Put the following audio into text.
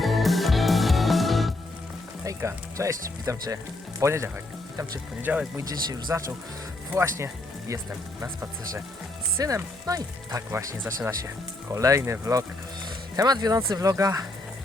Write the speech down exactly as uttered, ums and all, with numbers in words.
Hejka, cześć, witam Cię w poniedziałek. Witam Cię w poniedziałek, mój dzień się już zaczął. Właśnie jestem na spacerze z synem. No i tak właśnie zaczyna się kolejny vlog. Temat wiodący vloga.